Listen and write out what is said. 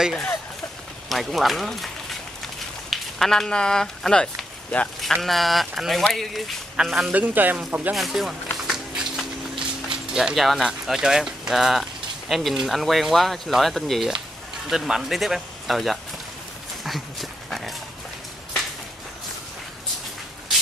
Mày cũng lạnh lắm. Anh ơi. Dạ, anh đứng cho em phỏng vấn anh xíu mà. Dạ em chào anh ạ. Chào em. Dạ, em nhìn anh quen quá, xin lỗi anh tên gì ạ? Tên Mạnh, đi tiếp em. Dạ.